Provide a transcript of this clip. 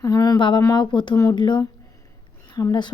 আমার বাবা মাও প্রথম উঠলো। আমরা।